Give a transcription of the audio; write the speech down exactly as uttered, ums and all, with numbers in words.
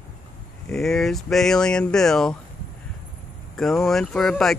Here's Bailey and Bill going for a bike.